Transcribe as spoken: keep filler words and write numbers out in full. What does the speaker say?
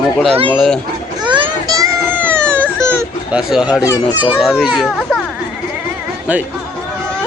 રમકડા મળે. પાછો હાડીઓનો સ્ટોક આવી ગયો. નહીં.